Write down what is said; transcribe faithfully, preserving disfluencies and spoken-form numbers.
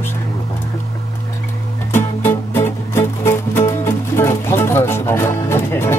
What's it all about? Yeah, punk version of it.